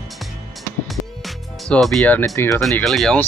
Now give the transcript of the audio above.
सो अभी यार नितिन घर से निकल गया हूँ।